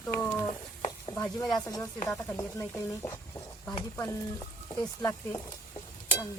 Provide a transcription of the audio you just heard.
तो भाजीमध्ये असं व्यवस्थित दाताखाली येत नाही, काही नाही. भाजी पण टेस्ट लागते चांगली.